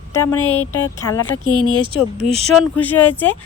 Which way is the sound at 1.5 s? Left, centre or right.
Centre.